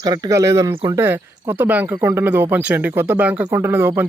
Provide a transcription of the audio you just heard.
కరెక్ట్గా లేదనుకుంటే కొత్త బ్యాంక్ అకౌంట్ అనేది ఓపెన్ చేయండి. కొత్త బ్యాంక్ అకౌంట్ అనేది ఓపెన్